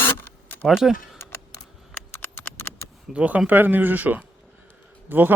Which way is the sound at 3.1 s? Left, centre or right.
Right.